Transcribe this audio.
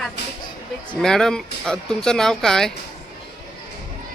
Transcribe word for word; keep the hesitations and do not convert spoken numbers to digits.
हार्दिक शुभेच्छा. मॅडम, अ, तुमचं नाव काय?